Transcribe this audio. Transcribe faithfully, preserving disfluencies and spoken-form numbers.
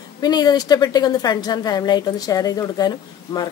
പിന്നെ ഇത് ഇഷ്ടപ്പെട്ടെങ്കിൽ ഒന്ന് friends and family ആയിട്ടൊന്ന് ഷെയർ ചെയ്ത് കൊടുക്കാനും മറക്കരുത്.